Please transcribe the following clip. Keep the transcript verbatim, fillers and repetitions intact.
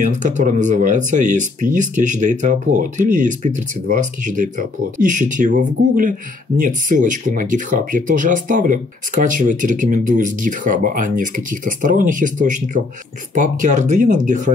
Который называется E S P Sketch Data Upload или E S P тридцать два Sketch Data Upload. Ищите его в Гугле. Нет, ссылочку на GitHub я тоже оставлю. Скачивайте рекомендую с GitHub, а не с каких-то сторонних источников. В папке Arduino, где